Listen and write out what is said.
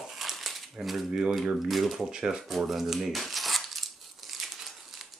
and reveal your beautiful chessboard underneath.